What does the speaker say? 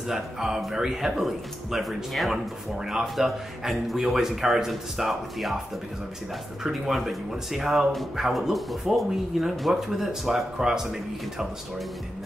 That are very heavily leveraged on before and after, and we always encourage them to start with the after because obviously that's the pretty one, but you want to see how it looked before we, you know, worked with it. Swipe across and maybe you can tell the story within.